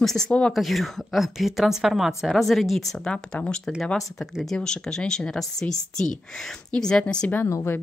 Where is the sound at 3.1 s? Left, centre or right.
Left.